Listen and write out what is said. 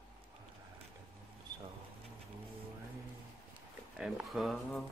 Và lần sau em khóc.